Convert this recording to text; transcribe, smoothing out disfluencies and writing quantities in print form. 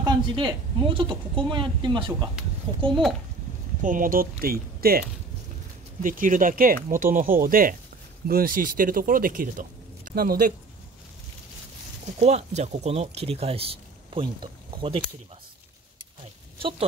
感じで、もうちょっとここもやってみましょうか。ここもこう戻っていって、できるだけ元の方で分枝してるところで切ると。なので、ここはじゃあここの切り返しポイント、ここで切ります。はい、ちょっと。